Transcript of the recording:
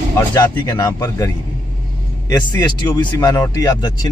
और जाति के नाम पर गरीबी। SC ST OBC minority आप दक्षिण।